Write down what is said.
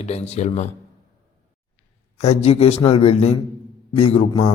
રેસિડેન્શિયલમાં. Educational building બી ગ્રુપમાં.